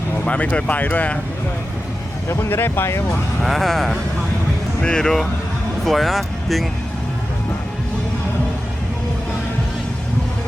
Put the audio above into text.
โอ้มาไม่เคยไปด้วยนะ เดี๋ยวคุณจะได้ไปครับผม นี่ดู สวยนะ จริง